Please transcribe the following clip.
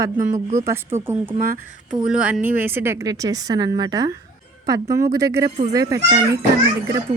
పద్మ ముగ్గు, పసుపు, కుంకుమ, పువ్వులు అన్నీ వేసి డెకరేట్ చేస్తాను అనమాట. పద్మ ముగ్గు దగ్గర పువ్వే పెట్టాలి, కానీ నా దగ్గర పువ్వు.